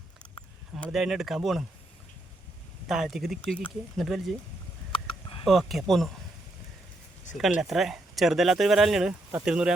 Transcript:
നമ്മളിത് അതിനെ എടുക്കാൻ പോകണം. താഴത്തേക്ക് തിക്കി നോക്കിക്ക്, എന്നിട്ട് വലിച്ച്. ഓക്കെ, പോന്നു. കണ്ടില്ല, അത്ര ചെറുതല്ലാത്തൊരു വരാലിനാണ്. 100-200.